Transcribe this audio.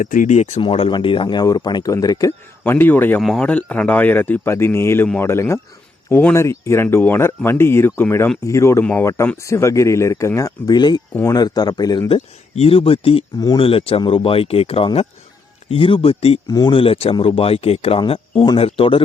3DX model வண்டி தாங்க விற்பனைக்கு வந்திருக்கு. வண்டியுடைய மாடல் 2017 மாடலுங்க. ஓனர் இரண்டு ஓனர். வண்டி இருக்கும் இடம் ஈரோடு மாவட்டம் சிவகிரியில் இருக்குங்க. விலை ஓனர் தரப்பிலிருந்து 23 லட்சம் ரூபாய் கேட்குறாங்க. 23 லட்சம் ரூபாய் கேட்குறாங்க. ஓனர் தொடர்பு.